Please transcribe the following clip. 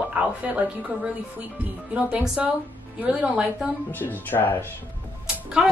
Outfit, like you could really fleek these. You don't think so? You really don't like them? Them shit is trash. Comment.